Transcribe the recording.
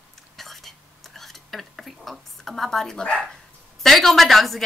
I loved it. I loved it. Every ounce of my body loved it. There you go, my dogs again.